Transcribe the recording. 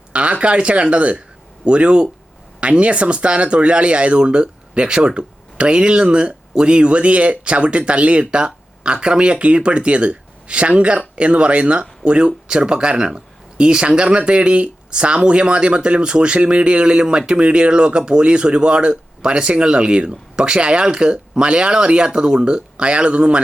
ആ കാഴ്ച കണ്ടത് ഒരു അന്യസംസ്ഥാന തൊഴിലാളി ആയതുകൊണ്ട് രക്ഷപ്പെട്ടു. ട്രെയിനിൽ നിന്ന് ഒരു യുവതിയെ ചവിട്ടി തള്ളിയിട്ട അക്രമിയെ കീഴ്പ്പെടുത്തിയത് ശങ്കർ എന്ന് പറയുന്ന ഒരു ചെറുപ്പക്കാരനാണ്. ഈ ശങ്കറിനെ തേടി സാമൂഹ്യ മാധ്യമത്തിലും സോഷ്യൽ മീഡിയകളിലും മറ്റു മീഡിയകളിലുമൊക്കെ പോലീസ് ഒരുപാട് പരസ്യങ്ങൾ നൽകിയിരുന്നു. പക്ഷേ അയാൾക്ക് മലയാളം അറിയാത്തതുകൊണ്ട് അയാളിതൊന്നും